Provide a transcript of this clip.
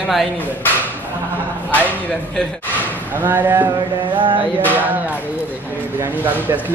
आई नहीं रहे, आई नहीं रहे। हमारा ऑर्डर आ गया। बिरयानी आ गई है, देखें बिरयानी काफ़ी टेस्टी।